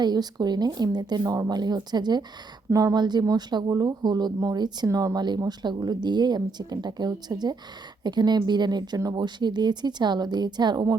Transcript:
Use করিনি, এমনিতে normally হচ্ছে যে নর্মাল যে মশলাগুলো, হলুদ মরিচ, নর্মালি মশলাগুলো দিয়েই আমি চিকেনটাকে হচ্ছে যে এখানে বিরিয়ানির জন্য বসিয়ে দিয়েছি, চালও দিয়েছি। আর ওমর।